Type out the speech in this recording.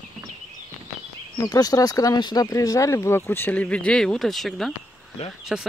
Ну, в прошлый раз, когда мы сюда приезжали, была куча лебедей, уточек, да? Да. Сейчас.